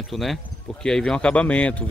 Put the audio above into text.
né? Porque aí vem um acabamento,